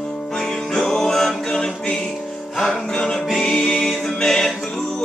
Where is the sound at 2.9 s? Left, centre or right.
Centre.